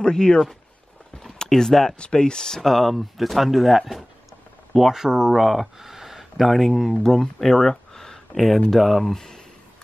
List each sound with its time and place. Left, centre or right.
0.0 s speech: left
1.5 s speech: centre
2.0 s speech: left
2.6 s speech: centre
5.3 s speech: centre
7.0 s speech: centre
8.6 s speech: centre
9.1 s speech: centre